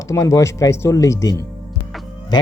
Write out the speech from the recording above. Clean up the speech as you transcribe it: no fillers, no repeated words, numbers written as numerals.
বর্তমান বয়স প্রায় 40 দিন।